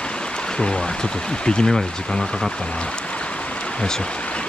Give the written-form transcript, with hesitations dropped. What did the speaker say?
今日はちょっと1匹目まで時間がかかったな。よいしょ。